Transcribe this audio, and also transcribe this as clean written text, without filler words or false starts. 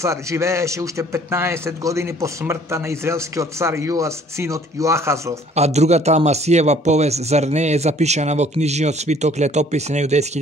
Цар живееше уште 15 години по смртта на израелскиот цар Јоас, синот Јоахазов. А другата Амасиева повест, зар не е запишана во книжниот свиток Летописи на јудејските